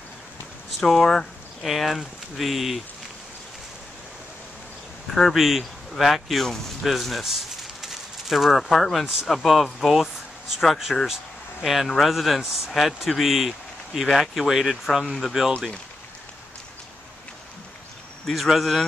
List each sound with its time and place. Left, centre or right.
0.7 s speech: centre
5.1 s a man's voice: centre
18.2 s a man's voice: centre